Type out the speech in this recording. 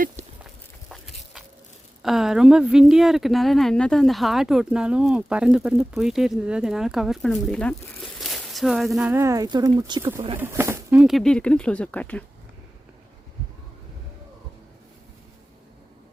ரொம்ப விண்டியாக இருக்கனால நான் என்ன தான் அந்த ஹார்ட் ஓட்டினாலும் பறந்து பறந்து போயிட்டே இருந்தது. அது என்னால் கவர் பண்ண முடியல. ஸோ அதனால் இதோட முடிச்சுக்க போகிறேன். உங்களுக்கு எப்படி இருக்குன்னு க்ளோஸ்அப் காட்டுறேன்.